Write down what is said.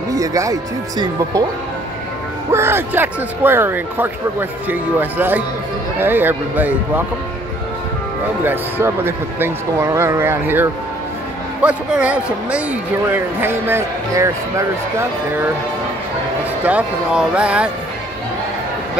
Media guy you've seen before. We're at Jackson Square in Clarksburg, West Virginia, USA. Hey, everybody, welcome. Well, we got several different things going on around here. Plus, we're going to have some major entertainment. There's some other stuff there, stuff and all that.